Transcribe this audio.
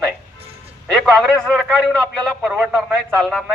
नाही. हे काँग्रेस सरकार येऊन आपल्याला परवडणार नाही, चालणार नाही.